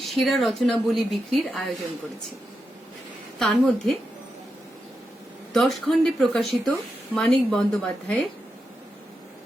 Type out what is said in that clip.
সেরা রচনাবলী বিক্রির আয়োজন করেছি। তার মধ্যে 10 খণ্ডে প্রকাশিত মানিক বন্দ্যোপাধ্যায়ের।